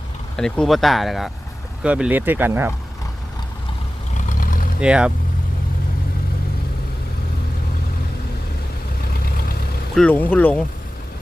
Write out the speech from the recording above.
อันนี้คู่บต้านะครับก็เป็นเลสด้วยกันนะครับ นี่ครับ คุณหลงคุณหลง